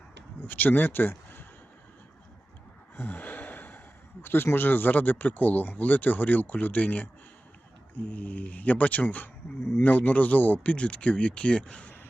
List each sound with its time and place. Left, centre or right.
0.4 s speech: left
2.9 s sigh: left
4.5 s speech: left